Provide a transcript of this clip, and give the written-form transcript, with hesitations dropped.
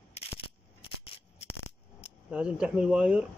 لازم تحمي ال wire.